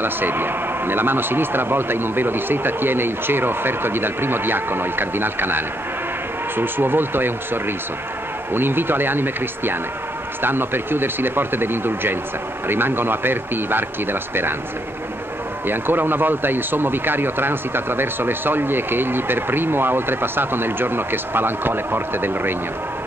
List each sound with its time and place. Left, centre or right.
0.0 s speech: right
15.6 s speech: right